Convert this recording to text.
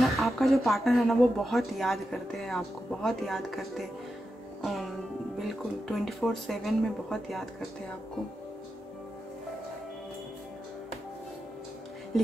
आपका जो पार्टनर है ना वो बहुत याद करते हैं आपको, बहुत याद करते हैं, बिल्कुल 24/7 में बहुत याद करते हैं आपको।